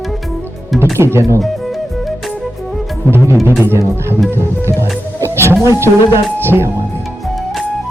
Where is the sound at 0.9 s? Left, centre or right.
Right.